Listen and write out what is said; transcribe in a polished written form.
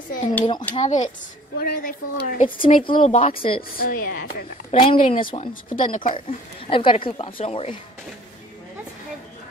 And they don't have it. What are they for? It's to make the little boxes. Oh yeah, I forgot. But I am getting this one, so put that in the cart. I've got a coupon, so don't worry. That's heavy.